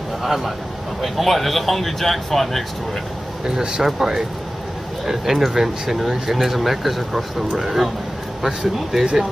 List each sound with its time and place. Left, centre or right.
0.2 s speech: centre
3.4 s speech: right
3.8 s speech: centre